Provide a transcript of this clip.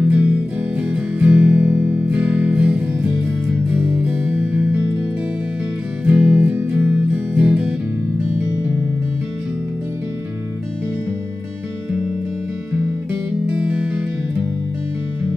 (no speech)